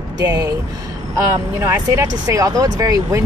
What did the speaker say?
Day. You know, I say that to say, although it's very windy,